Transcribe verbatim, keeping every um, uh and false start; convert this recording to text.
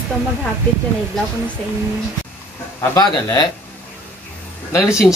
Ito maghapit yun ay ko na sa inyo. Aba, gali. Naglisensya.